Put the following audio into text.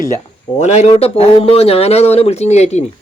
ഇല്ല. ഓനതിലോട്ട് പോകുമ്പോ ഞാനാന്ന് ഓനെ വിളിച്ചിങ്ങ് കയറ്റീനി.